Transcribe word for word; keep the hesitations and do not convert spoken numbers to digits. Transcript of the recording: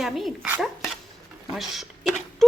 আমি একটা একটু।